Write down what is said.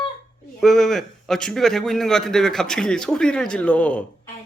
왜, 왜, 왜? 아, 준비가 되고 있는 것 같은데 왜 갑자기 소리를 질러?